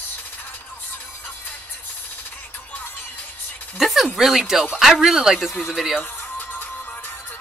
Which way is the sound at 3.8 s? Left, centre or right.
Centre.